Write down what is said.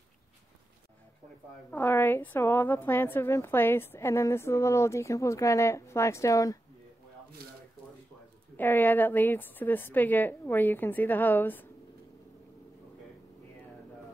Alright, so all the plants have been placed, and then this is a little decomposed granite flagstone area that leads to the spigot where you can see the hose.